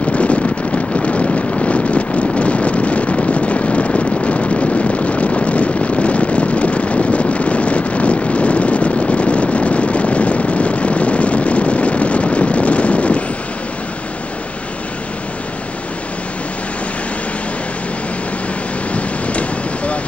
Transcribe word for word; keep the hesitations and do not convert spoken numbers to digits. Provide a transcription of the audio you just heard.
(no speech)